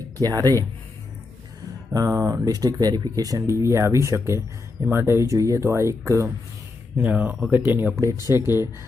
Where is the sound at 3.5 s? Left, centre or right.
Right.